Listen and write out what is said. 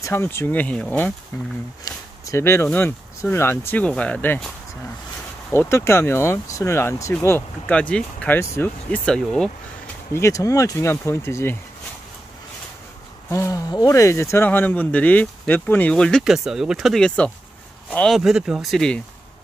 참 중요해요. 재배로는 순을 안 치고 가야 돼. 자, 어떻게 하면 순을 안 치고 끝까지 갈 수 있어요? 이게 정말 중요한 포인트지. 올해 이제 저랑 하는 분들이 몇 분이 이걸 느꼈어. 이걸 터득했어. 배대표 확실히.